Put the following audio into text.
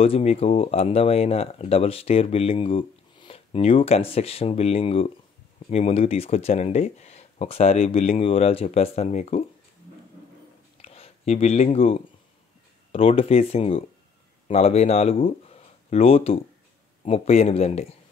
రోజు మీకు అందమైన double stair building, new construction building మీ ముందుకు తీసుకొచ్చానండి. ఒకసారి బిల్డింగ్ వివరాలు చెప్పేస్తాను మీకు. ఈ building road facing 44, లోతు 38 అండి.